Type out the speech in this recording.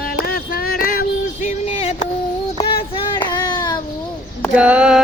સડાવું, શિવને દૂધ સડાવું. જલ.